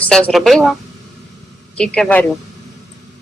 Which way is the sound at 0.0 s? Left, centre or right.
Centre.